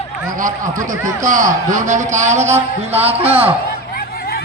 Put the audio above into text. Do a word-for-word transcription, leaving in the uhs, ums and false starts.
นะครับอ่ะผู้ตัดสินก็ดูนาฬิกาแล้วครับ เวลาก็